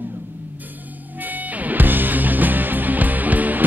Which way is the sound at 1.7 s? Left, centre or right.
Right.